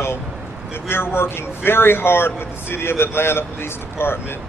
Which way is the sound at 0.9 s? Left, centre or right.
Left.